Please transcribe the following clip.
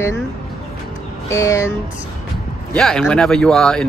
And yeah, and whenever you are in